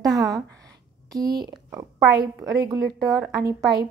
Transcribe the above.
10 की pipe regulator आणि pipe.